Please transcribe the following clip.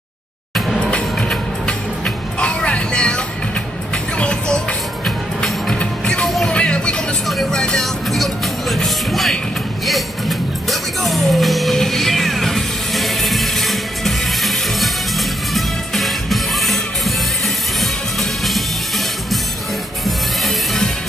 All right now, come on, folks. Give a warm hand. We're gonna start it right now. We're gonna do a little swing. Yeah. There we go. Yeah.